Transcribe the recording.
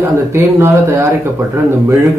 அந்த தேனால தயாரிக்கப்பட்ட அந்த மெழுகு.